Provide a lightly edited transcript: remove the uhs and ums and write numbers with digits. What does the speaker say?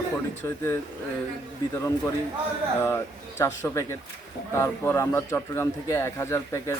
ফটিকছড়িতে বিতরণ করি 400 প্যাকেট। তারপর আমরা চট্টগ্রাম থেকে 1000 প্যাকেট।